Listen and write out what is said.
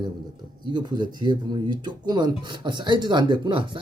또 이거 보세요. 뒤에 보면 이 조그만, 사이즈도 안 됐구나.